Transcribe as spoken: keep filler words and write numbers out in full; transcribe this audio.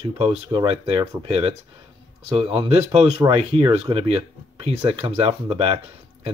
Two posts go right there for pivots. So on this post right here is gonna be a piece that comes out from the back, and